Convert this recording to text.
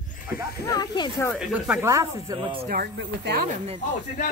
No, I can't tell. With my glasses, it looks dark, but without them, it. Oh, it's in that.